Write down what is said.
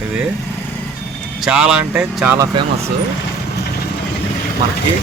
ఇది చాలా అంటే చాలా ఫేమస్ మనకి.